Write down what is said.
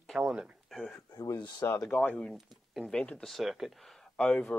Cullinan, who was the guy who invented the circuit over